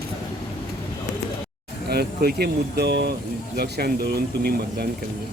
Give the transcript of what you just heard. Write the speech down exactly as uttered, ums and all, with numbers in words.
खंयचे मुद्दो लक्षान दवरून तुमी मतदान केल्लें?